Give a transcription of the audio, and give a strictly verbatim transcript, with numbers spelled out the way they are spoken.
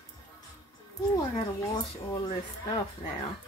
Ooh, I gotta wash all this stuff now.